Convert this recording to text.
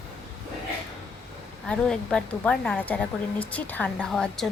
আরও একবার দুবার নাড়াচাড়া করে নিচ্ছি ঠান্ডা হওয়ার জন্য।